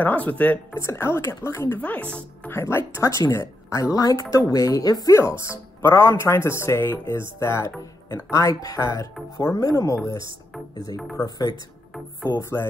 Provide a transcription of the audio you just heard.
Honest with it, it's an elegant looking device. I like touching it. I like the way it feels. But all I'm trying to say is that an iPad for minimalist is a perfect full-fledged.